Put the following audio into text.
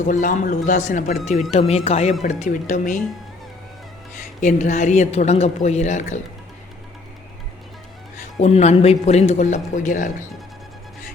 கொள்ளாமல் உதாசீனப்படுத்தி விட்டோமே, காயப்படுத்தி விட்டோமே என்று அறிய தொடங்கப் போகிறார்கள். உன் அன்பை புரிந்து கொள்ளப் போகிறார்கள்.